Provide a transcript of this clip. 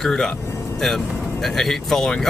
Screwed up. And I hate following.